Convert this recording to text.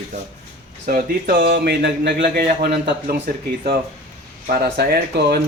Dito. So dito may naglagay ako ng tatlong sirkito para sa aircon.